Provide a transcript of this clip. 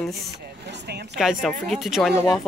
Guys, don't forget to join the Waffle.